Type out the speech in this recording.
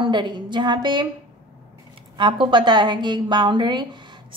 जहाँ पे आपको पता है कि एक बाउंड्री।